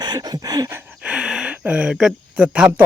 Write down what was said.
ก็จะทำต่อ